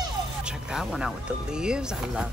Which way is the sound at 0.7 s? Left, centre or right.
Centre.